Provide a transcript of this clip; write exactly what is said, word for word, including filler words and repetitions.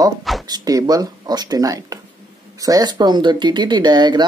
Of stable austenite. So as from the T T T diagram.